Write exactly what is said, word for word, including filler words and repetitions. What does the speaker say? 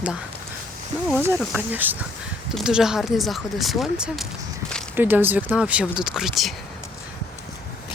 Да. Ну, озеро, звісно. Тут дуже гарні заходи сонця. Людям з вікна взагалі будуть круті.